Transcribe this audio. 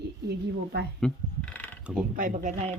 อีกอยู่บ่ไป ไปบักกะไน